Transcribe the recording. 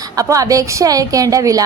അപ്പോൾ അപേക്ഷ അയക്കേണ്ട.